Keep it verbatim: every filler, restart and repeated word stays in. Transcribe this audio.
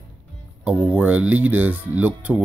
Our world leaders look toward.